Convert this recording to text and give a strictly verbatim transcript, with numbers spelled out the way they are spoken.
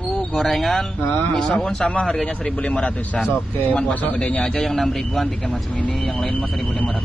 Gorengan, Ah. mie soun sama harganya seribu lima ratusan. Cuman Oke, bakso gedenya aja yang enam ribuan tiga macam ini, yang lain mah seribu lima ratus.